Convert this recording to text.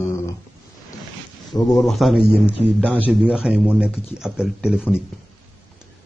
Dama bëggoon waxtaan ak yéen ci danger bi nga xam ne moo nekk ci appel téléphonique.